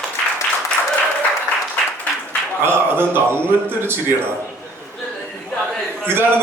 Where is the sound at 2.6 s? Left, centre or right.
Right.